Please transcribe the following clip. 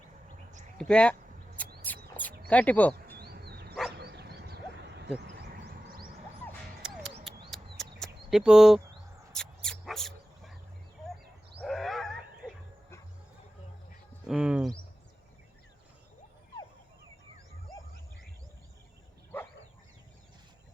टिप्या काय टिपो टिपू.